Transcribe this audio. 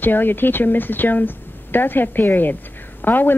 Joe, your teacher, Mrs. Jones, does have periods. All women.